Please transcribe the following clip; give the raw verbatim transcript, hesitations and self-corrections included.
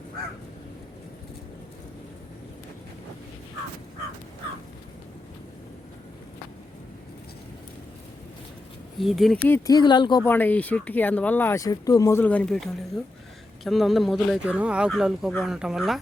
ఈ దీనికి తీగలు అల్లుకోపోండి ఈ చెట్టుకి, అందువల్ల ఆ చెట్టు మొదలు కనిపించడం లేదు. కింద ఉంది మొదలు అయితేను ఆకులు అల్లుకోపోవటం వల్ల.